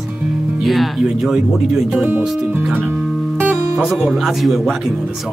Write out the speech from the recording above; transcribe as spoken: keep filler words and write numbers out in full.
You, Yeah. you enjoyed, what did you enjoy most in Canaan? First of all, as you were working on the song.